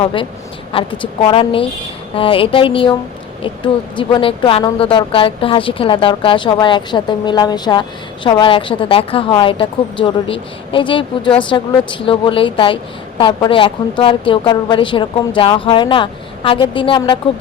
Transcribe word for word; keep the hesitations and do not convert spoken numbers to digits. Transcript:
হবে, আর কিছু করার নেই। এটাই নিয়ম। একটু জীবনে একটু আনন্দ দরকার, একটু হাসি খেলা দরকার, সবাই একসাথে মেলামেশা, সবার একসাথে দেখা হয়, এটা খুব জরুরি। এই যে এই পুজো আশাগুলো ছিল বলেই তাই। তারপরে এখন তো আর কেউ কারোর বাড়ি সেরকম যাওয়া হয় না। আগের দিনে আমরা খুব।